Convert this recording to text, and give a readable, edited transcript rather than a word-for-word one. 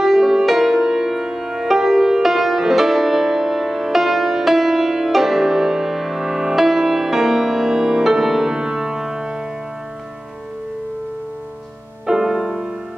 (no speech)